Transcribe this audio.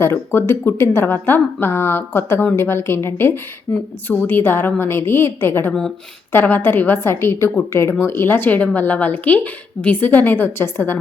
కొద్ది కుట్టిన తర్వాత కొత్తగా ఉండే వాళ్ళకి ఏంటంటే సూది దారం అనేది తెగడము, తర్వాత రివర్స్ అటు ఇటు కుట్టేయడము, ఇలా చేయడం వల్ల వాళ్ళకి విసుగు అనేది వచ్చేస్తుంది.